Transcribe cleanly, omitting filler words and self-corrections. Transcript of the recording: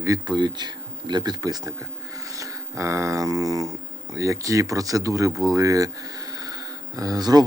Відповідь для підписника. Які процедури були зроблені?